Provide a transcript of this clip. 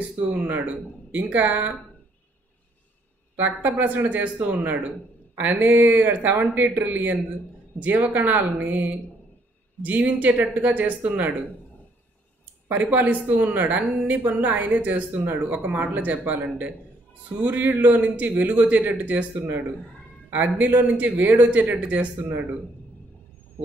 ఇస్తూ ఉన్నాడు. ఇంకా రక్త ప్రసరణ చేస్తూ ఉన్నాడు. అనేక 70 ట్రిలియన్ జీవకణాలని జీవించేటట్టుగా చేస్తున్నాడు, పరిపాలిస్తూ ఉన్నాడు. అన్ని పనులు ఆయనే చేస్తున్నాడు. ఒక మాటలో చెప్పాలంటే సూర్యుడిలో నుంచి వెలుగు వచ్చేటట్టు చేస్తున్నాడు, అగ్నిలో నుంచి వేడి వచ్చేటట్టు చేస్తున్నాడు.